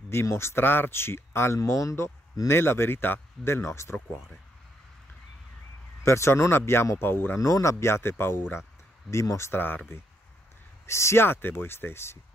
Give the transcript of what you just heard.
Di mostrarci al mondo nella verità del nostro cuore. Perciò non abbiamo paura, non abbiate paura di mostrarvi. Siate voi stessi.